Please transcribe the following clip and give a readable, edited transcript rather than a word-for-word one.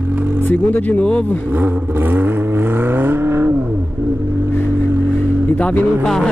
Segunda de novo. E tá vindo um carro.